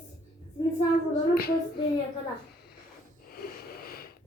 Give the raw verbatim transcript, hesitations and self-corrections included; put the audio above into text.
Şimdi sen vur, polis beni yakalar.